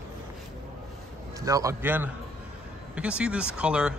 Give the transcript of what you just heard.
Now again, you can see this color.